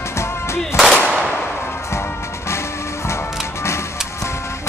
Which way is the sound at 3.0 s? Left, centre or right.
Left.